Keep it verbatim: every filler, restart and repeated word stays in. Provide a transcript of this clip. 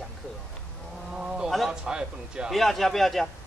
克哦。豆花茶也不能加。不要加，不要加。